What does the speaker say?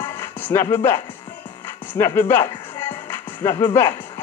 Snap it back. Snap it back. Snap it back.